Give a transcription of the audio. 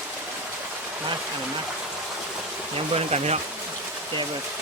มา อันนี้มา ยังเบิ่งกันพี่น้อง แกะเบิ่ง